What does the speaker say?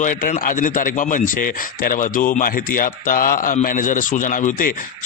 Train આજની તારીખમાં બંધ છે. ત્યારે વધુ માહિતી આપતા મેનેજરે શું જણાવ્યું તે.